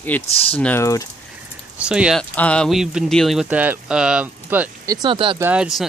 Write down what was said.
It snowed. So yeah, we've been dealing with that, but it's not that bad.